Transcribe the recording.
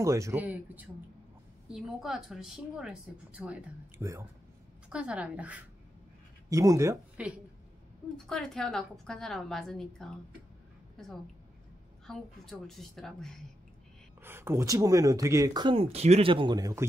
거예요, 주로? 네, 그렇죠. 이모가 저를 신고를 했어요, 국정원에다가. 왜요? 북한 사람이라고. 이모인데요? 네. 북한에 태어났고 북한 사람은 맞으니까. 그래서 한국 국적을 주시더라고요. 그럼 어찌 보면은 되게 큰 기회를 잡은 거네요. 그